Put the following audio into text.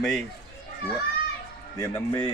Mê, chú ạ. Niềm đam mê.